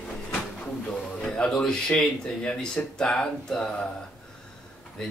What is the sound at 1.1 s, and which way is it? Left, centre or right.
Speech, centre.